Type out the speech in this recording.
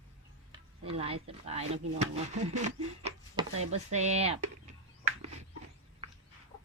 ใส่หลายแซ่บหลายเนาะพี่น้องเนาะ บ่ใส่บ่แซ่บ